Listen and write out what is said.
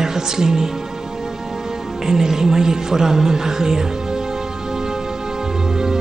Տեղս լինի։ Էն էլ հիմա, երբ որ Աննան հղի է։